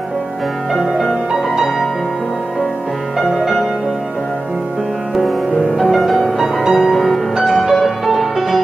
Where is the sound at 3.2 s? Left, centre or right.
Centre.